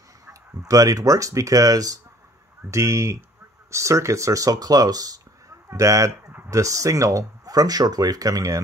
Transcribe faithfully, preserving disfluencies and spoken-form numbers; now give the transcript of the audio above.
But it works because the circuits are so close that the signal from shortwave coming in.